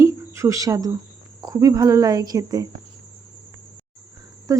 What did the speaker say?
সুস্বাদু, খুবই ভালো লাগে খেতে। তো।